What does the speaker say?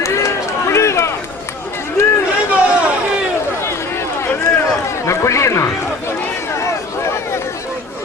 На коліна!